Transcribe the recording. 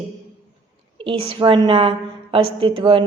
ઈશ્વરના અસ્તિત્વની.